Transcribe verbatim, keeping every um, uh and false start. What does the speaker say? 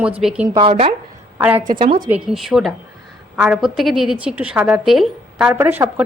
চামচ baking powder আর এক চা চামচ বেকিং সোডা। আর ওপর থেকে দিয়ে দিচ্ছি একটু সাদা তেল। তারপরে সবকটা।